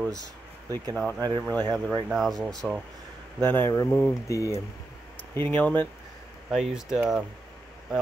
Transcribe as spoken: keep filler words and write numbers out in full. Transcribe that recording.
Was leaking out, and I didn't really have the right nozzle, so then I removed the heating element. I used uh, I